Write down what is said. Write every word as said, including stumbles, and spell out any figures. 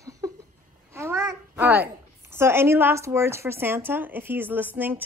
I want All right. So any last words for Santa if he's listening to